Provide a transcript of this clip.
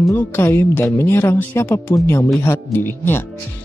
Melukai dan menyerang siapapun yang melihat dirinya.